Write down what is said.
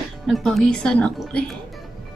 Nagpawisan ako eh.